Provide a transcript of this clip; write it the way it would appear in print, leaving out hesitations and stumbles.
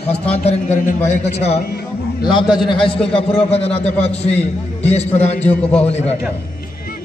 हस्तान्तरण गरिनु भएको छ लाब्दा जुनियर हाई स्कुलका पूर्व प्रधानाध्यापक श्री DS प्रधानज्यूको बाहुलीबाट।